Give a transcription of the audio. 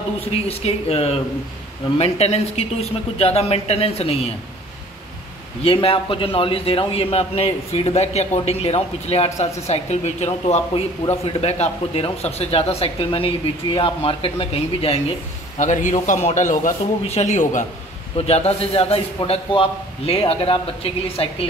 दूसरी इसके मेंटेनेंस की, तो इसमें कुछ ज़्यादा मेंटेनेंस नहीं है। ये मैं आपको जो नॉलेज दे रहा हूँ ये मैं अपने फीडबैक के अकॉर्डिंग ले रहा हूँ। पिछले 8 साल से साइकिल बेच रहा हूँ, तो आपको ये पूरा फीडबैक आपको दे रहा हूँ। सबसे ज़्यादा साइकिल मैंने ये बेची है। आप मार्केट में कहीं भी जाएंगे, अगर हीरो का मॉडल होगा तो वो विशल ही होगा। तो ज़्यादा से ज़्यादा इस प्रोडक्ट को आप ले, अगर आप बच्चे के लिए साइकिल।